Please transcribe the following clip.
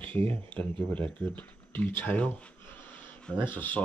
Here, I'm going to give it a good detail. Now that's a